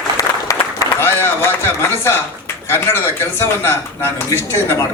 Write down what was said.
ಕಾಯ ವಾಚ ಮನಸ ಕನ್ನಡದ ಕೆಲಸವನ್ನು ನಾನು ನಿಷ್ಠೆಯಿಂದ ಮಾಡ್ತೀನಿ.